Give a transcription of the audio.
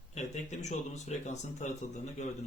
Evet, eklemiş olduğumuz frekansın taratıldığını gördüğünüz.